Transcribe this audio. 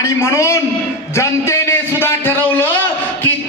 आणि म्हणून जनतेने सुद्धा ठरवलं की.